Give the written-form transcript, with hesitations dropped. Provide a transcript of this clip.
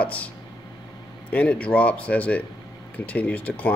And it drops as it continues to climb.